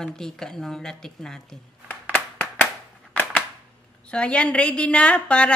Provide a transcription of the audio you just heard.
Mantika ng latik natin. So, ayan, ready na para